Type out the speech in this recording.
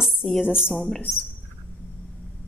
Macias as sombras.